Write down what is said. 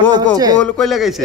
কই লাগাইছে?